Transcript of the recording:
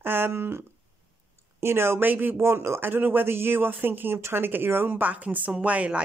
You know, maybe one, I don't know whether you are thinking of trying to get your own back in some way,